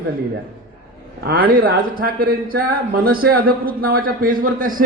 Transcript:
लिहिल्या आणि राज ठाकरेंच्या मनसे अधिकृत नावाच्या पेजवर त्या.